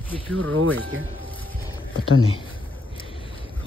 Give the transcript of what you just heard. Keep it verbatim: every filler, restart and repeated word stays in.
ये प्योर रो है क्या? पता नहीं।